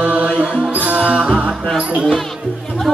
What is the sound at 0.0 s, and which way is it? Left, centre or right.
Music, right.